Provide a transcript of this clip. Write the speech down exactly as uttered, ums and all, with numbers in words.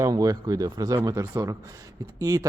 Легко йде, фреза метр сорок. І, і